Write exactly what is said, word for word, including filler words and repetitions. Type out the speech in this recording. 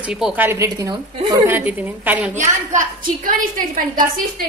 ಪೋ ಖಾಲಿ ಬ್ರೆಡ್ ತಿನ್ನೋ ತಿನ್ನಿ ಖಾಲಿ ಮಲ್ಪ. ಯಾನ್ ಚಿಕನ್ ಇಷ್ಟ ಪನಿ ಗಸಿ ಇಷ್ಟ.